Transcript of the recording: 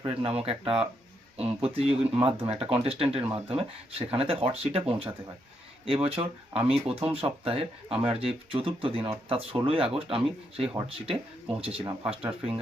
নামক একটা প্রতিযোগীর মাধ্যমে, একটা কন্টেস্ট্যান্টের মাধ্যমে সেখানেতে হট সিটে পৌঁছাতে হয়। এবছর আমি প্রথম সপ্তাহের আমার যে চতুর্থ দিন অর্থাৎ 16ই আগস্ট আমি সেই হট সিটে পৌঁছেছিলাম। ফাস্টার ফিঙ্গার।